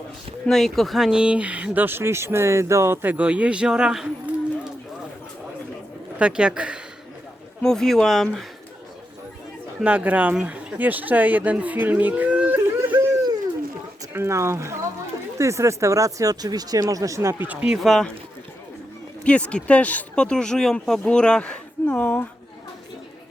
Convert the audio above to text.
No i kochani, doszliśmy do tego jeziora. Tak jak mówiłam, nagram jeszcze jeden filmik. No, tu jest restauracja, oczywiście można się napić piwa. Pieski też podróżują po górach. No.